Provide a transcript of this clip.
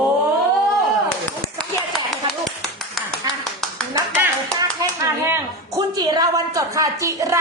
น้องเดียแจกเลยค่ะลูก อ่ะ นับบอกเลยห้าแท่ง ห้าแท่ง คุณจิราวันจดค่ะจิรา